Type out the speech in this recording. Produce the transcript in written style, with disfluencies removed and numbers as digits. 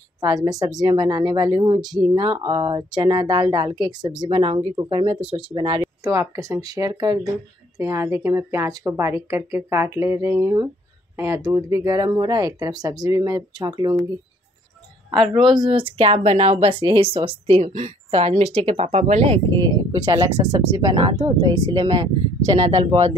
तो आज मैं सब्ज़ी में बनाने वाली हूँ झींगा और चना दाल डाल के एक सब्ज़ी बनाऊँगी कुकर में। तो सोची बना रही तो आपके संग शेयर कर दूँ। तो यहाँ देखिए मैं प्याज को बारीक करके काट ले रही हूँ। यहाँ दूध भी गर्म हो रहा है, एक तरफ सब्ज़ी भी मैं छौंक लूँगी। और रोज़ रोज़ क्या बनाऊँ बस यही सोचती हूँ। तो आज मिष्टी के पापा बोले कि कुछ अलग सा सब्ज़ी बना दो, तो इसलिए मैं चना दाल बहुत।